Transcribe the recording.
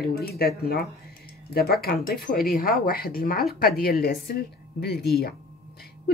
لوليداتنا. دابا كنضيفوا عليها واحد المعلقة ديال العسل بلديه.